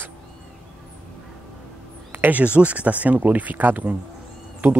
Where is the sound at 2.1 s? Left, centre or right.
Right.